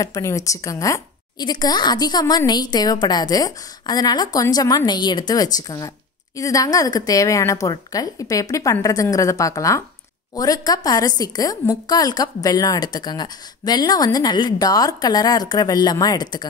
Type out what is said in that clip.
Cut பண்ணி வச்சுக்கோங்க. இதுக்கு அதிகமாக நெய் தேவைப்படாது, அதனால் கொஞ்சமாக நெய் எடுத்து வச்சுக்கோங்க. இதுதாங்க அதுக்கு தேவையான பொருட்கள். இப்போ எப்படி பண்ணுறதுங்கிறத பார்க்கலாம். ஒரு கப் அரிசிக்கு 3/4 கப் வெல்லம் எடுத்துக்கோங்க. வெல்லம் வந்து நல்ல டார்க் கலராக இருக்கிற வெல்லமாக எடுத்துக்கோங்க.